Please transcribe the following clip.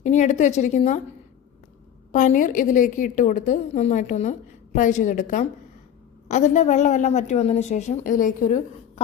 ഇനി എടുത്തു വെച്ചിരിക്കുന്ന പനീർ ഇതിലേക്ക് ഇട്ട് കൊടുത്ത് നന്നായിട്ടൊന്ന് ഫ്രൈ ചെയ്തെടുക്കാം. അതിൻ്റെ വെള്ളമെല്ലാം വറ്റി വന്നതിന് ശേഷം ഇതിലേക്കൊരു